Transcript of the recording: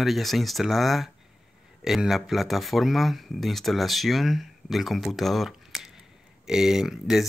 Ya está instalada en la plataforma de instalación del computador. Desde